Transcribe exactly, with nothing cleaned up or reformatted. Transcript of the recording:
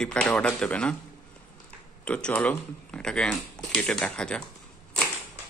ফ্লিপকার্টে অর্ডার দেবে না। তো চলো এটাকে কেটে দেখা যাক।